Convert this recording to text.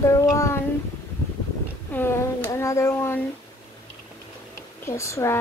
Another one and another one just right.